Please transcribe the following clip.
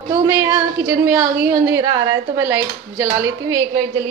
तो मैं यहाँ किचन में आ गई हूँ, अंधेरा आ रहा है तो मैं लाइट जला लेती हूँ। एक लाइट जली।